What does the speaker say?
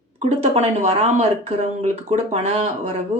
கொடுத்த பணம் இன்னும் வராமல் இருக்கிறவங்களுக்கு கூட பண வரவு.